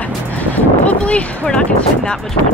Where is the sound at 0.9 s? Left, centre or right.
Left.